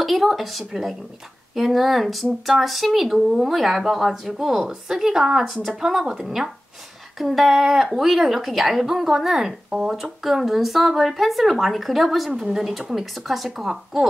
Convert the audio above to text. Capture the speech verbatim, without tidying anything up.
일 호 애쉬 블랙입니다. 얘는 진짜 심이 너무 얇아가지고 쓰기가 진짜 편하거든요. 근데 오히려 이렇게 얇은 거는 어 조금 눈썹을 펜슬로 많이 그려보신 분들이 조금 익숙하실 것 같고.